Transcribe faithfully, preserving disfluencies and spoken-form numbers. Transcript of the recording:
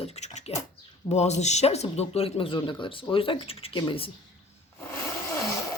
Küçük küçük ye. Boğazın şişerse bu doktora gitmek zorunda kalırız. O yüzden küçük küçük yemelisin.